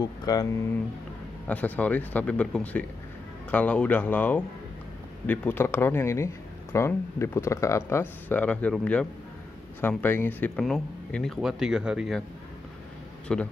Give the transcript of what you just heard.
Bukan aksesoris tapi berfungsi. Kalau udah low, diputar crown yang ini, crown diputar ke atas searah jarum jam sampai ngisi penuh. Ini kuat 3 harian. Sudah.